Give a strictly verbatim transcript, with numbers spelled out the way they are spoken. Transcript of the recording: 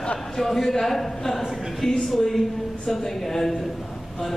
Did y'all hear that? Peacefully something and.